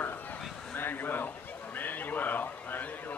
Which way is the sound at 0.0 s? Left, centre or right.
Left.